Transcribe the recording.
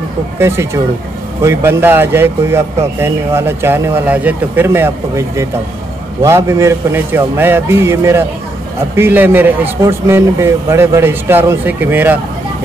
को कैसे छोड़ूं? कोई बंदा आ जाए, कोई आपका कहने वाला चाहने वाला आ जाए तो फिर मैं आपको भेज देता हूँ, वहाँ भी मेरे को नहीं चाहिए। मैं अभी ये मेरा अपील है मेरे स्पोर्ट्समैन बड़े बड़े स्टारों से कि मेरा।